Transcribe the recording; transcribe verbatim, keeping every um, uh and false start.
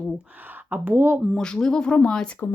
Або, можливо, в громадському.